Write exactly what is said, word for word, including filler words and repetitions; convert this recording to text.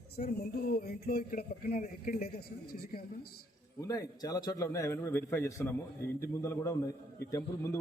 Sir, ముందు ఇంట్లో ఇక్కడ పక్కన ఎక్కడ లేదా sir CC cameras? ఉన్నాయి, చాలా చోట్ల ఉన్నాయి. అవన్నీ కూడా వెరిఫై చేస్తున్నాము. ఈ ఇంటి ముందర కూడా ఉన్నాయి, ఈ టెంపుల్ ముందు.